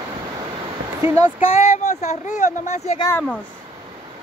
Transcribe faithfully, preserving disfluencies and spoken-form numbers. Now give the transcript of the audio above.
Si nos caemos al río, nomás llegamos.